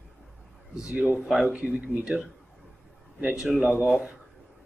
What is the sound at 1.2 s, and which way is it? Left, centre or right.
Speech, centre.